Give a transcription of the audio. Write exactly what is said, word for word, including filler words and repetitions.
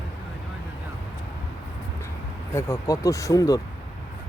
দেখো কত সুন্দর।